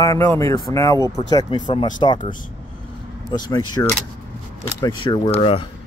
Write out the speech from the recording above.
9mm for now will protect me from my stalkers. Let's make sure we're